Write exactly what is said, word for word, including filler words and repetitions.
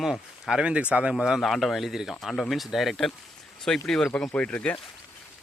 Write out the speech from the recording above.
அரவிந்துக்கு சாதகமாக தான் அந்த ஆண்டவன் எழுதியிருக்கான். ஆண்டவன் means director. So இப்படி ஒரு பக்கம் போயிட்டுருக்கு.